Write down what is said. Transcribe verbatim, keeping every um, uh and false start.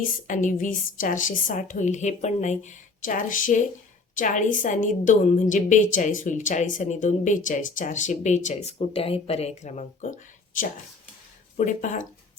वीस आणि वीस चारशे साठ होईल, हे पण नाही. चारशे चाळीस आणि दोन म्हणजे बेचाळीस होईल. चाळीस आणि दोन बेचाळीस, चारशे बेचाळीस कुठे आहे? पर्याय क्रमांक चार. पुढे पहा.